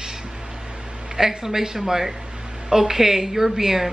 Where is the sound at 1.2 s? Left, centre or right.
Centre.